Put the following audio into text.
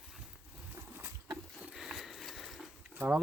Kanalı.